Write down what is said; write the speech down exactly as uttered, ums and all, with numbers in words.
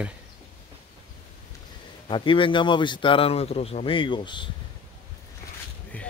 Aquí vengamos a visitar a nuestros amigos.